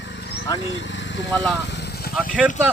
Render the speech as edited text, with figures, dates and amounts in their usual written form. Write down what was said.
आणि तुम्हाला अखेरचा.